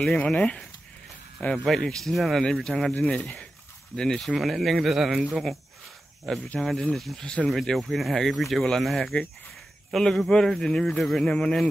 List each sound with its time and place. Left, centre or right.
0.0 s speech: centre
1.4 s speech: left
1.9 s speech: centre